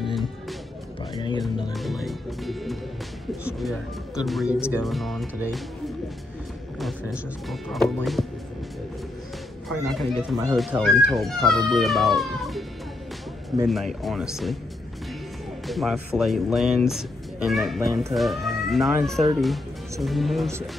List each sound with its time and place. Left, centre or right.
0.0 s music: centre
1.1 s speech: centre
1.7 s speech: centre
6.8 s speech: centre
9.9 s speech: centre
13.7 s speech: centre
15.6 s speech: centre